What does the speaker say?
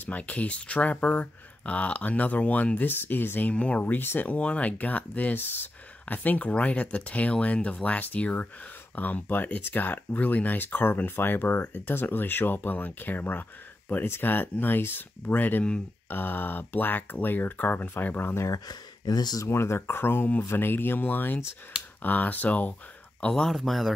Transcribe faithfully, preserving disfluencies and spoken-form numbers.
My Case Trapper, uh, another one. This is a more recent one. I got this, I think, right at the tail end of last year, um, but it's got really nice carbon fiber. It doesn't really show up well on camera, but it's got nice red and uh, black layered carbon fiber on there. And this is one of their chrome vanadium lines. Uh, so a lot of my other